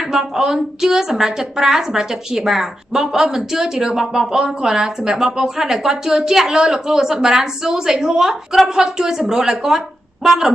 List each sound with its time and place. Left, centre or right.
0.1 s a woman's voice: centre